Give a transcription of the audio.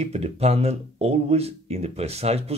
Keep the panel always in the precise position.